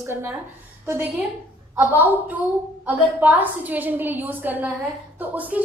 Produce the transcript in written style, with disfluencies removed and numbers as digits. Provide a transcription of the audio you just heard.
करना है। तो देखिए, अबाउट टू अगर पास्ट सिचुएशन के लिए यूज करना है तो उसकी।